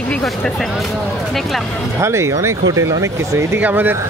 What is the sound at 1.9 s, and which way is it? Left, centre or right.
Speech, right.